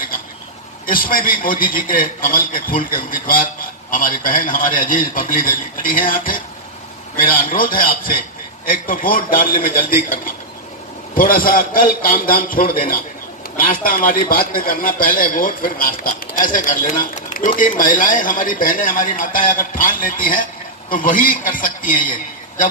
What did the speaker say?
इसमें भी मोदी जी के कमल के फूल के उम्मीदवार हमारी बहन, हमारे अजीज बबली देवी खड़ी हैं यहाँ पे। मेरा अनुरोध है आपसे, एक तो वोट डालने में जल्दी करना, थोड़ा सा कल काम धाम छोड़ देना, नाश्ता हमारी बाद में करना, पहले वोट फिर नाश्ता, ऐसे कर लेना। क्योंकि महिलाएं, हमारी बहनें, हमारी माताएं अगर ठान लेती हैं तो वही कर सकती हैं ये। जब।